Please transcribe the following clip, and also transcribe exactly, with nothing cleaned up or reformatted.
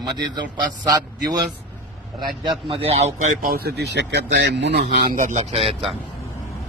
मध्ये जवळपास सात दिवस राज्यात मध्ये अवकाळी पावसाची शक्यता आहे, म्हणून हा अंदाज लक्षात यायचा.